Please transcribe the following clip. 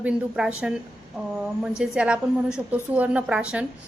बिंदू प्राशन म्हणजेच याला आपण म्हणू शकतो सुवर्ण प्राशन.